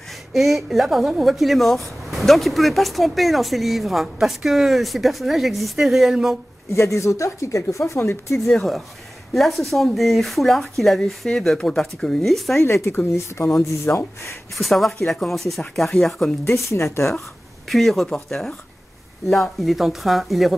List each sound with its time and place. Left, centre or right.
0.1 s speech: centre
6.7 s speech: left
8.5 s speech: centre
12.6 s speech: left
13.9 s speech: left
14.5 s speech: centre
16.7 s speech: left
17.6 s speech: centre